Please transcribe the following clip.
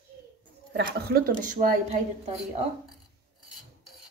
رح اخلطهم شوي بهيدي الطريقة.